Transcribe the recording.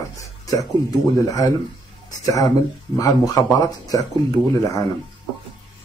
تاع كل دول العالم تتعامل مع المخابرات تاع كل دول العالم.